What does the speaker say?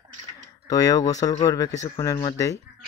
তো এও গোসল করবে কিছুক্ষণের মধ্যেই।